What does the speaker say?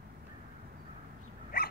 (no speech)